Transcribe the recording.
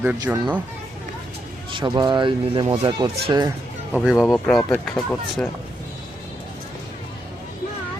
জন্য সবাই মিলে মজা করছে, অভিভাবকরা অপেক্ষা করছে।